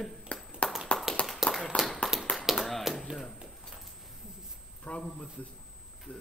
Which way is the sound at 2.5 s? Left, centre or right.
Centre.